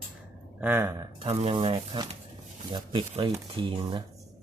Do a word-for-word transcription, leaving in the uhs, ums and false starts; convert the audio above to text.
อ่าทำยังไงครับ เดี๋ยวปิดไว้อีกทีนึงนะ